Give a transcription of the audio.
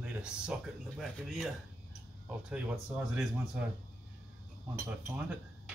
Need a socket in the back of here. I'll tell you what size it is once I find it.